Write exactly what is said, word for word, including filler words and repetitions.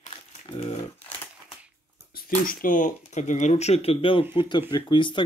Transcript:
E, s tim što kada naručujete od Belog Puta preko Instagrama,